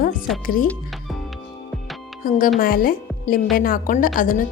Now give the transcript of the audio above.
ಸಕ್ರೆ ಹಂಗೆ ಮೇಲೆ ಲಿಂಬೆನ ಹಾಕ್ಕೊಂಡು ಅದನ್ನು.